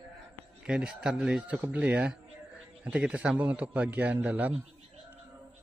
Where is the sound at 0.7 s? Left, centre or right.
Centre.